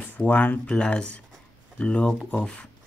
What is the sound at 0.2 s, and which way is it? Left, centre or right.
Speech, centre.